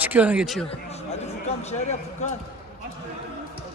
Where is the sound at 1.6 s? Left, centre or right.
Left.